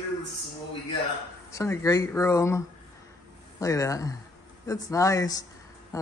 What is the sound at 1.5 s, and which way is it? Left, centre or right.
Speech, centre.